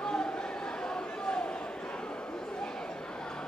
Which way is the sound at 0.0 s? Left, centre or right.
Left.